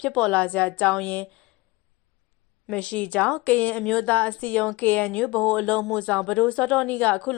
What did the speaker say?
ဖြစ်ပေါ်လာစရာအကြောင်းရင်းမရှိကြောင်း ကရင်အမျိုးသားအစည်းအရုံး KNU ဗဟိုအလုပ်အမှုဆောင် ပဒိုစောတောနီးက အခု